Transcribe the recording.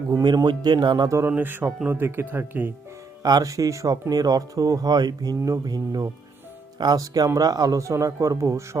ঘুমের মধ্যে নানা ধরনের স্বপ্ন দেখে থাকি, আর সেই স্বপ্নের অর্থও হয় ভিন্ন ভিন্ন। আজকে আমরা আলোচনা করব।